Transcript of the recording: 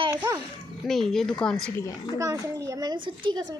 नहीं, ये दुकान से लिया है। दुकान से लिया मैंने, सच्ची कसम।